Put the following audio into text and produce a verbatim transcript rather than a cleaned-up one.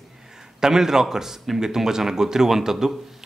Tamil Rockers ನಿಮಗೆ ತುಂಬ ಜನ ಗೊತ್ತಿರುವಂಥದ್ದು.